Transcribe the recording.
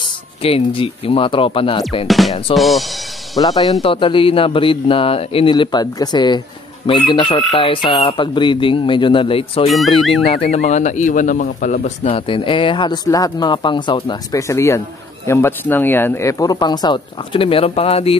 Kenji, yung mga tropa natin. Ayan. So, wala tayong totally na breed na inilipad kasi medyo na short tayo sa pag-breeding, medyo na late. So, yung breeding natin ng mga naiwan ng mga palabas natin, eh halos lahat mga pang south na, especially yan. Yung batch ng yan, eh puro pang south. Actually, meron pa nga dito.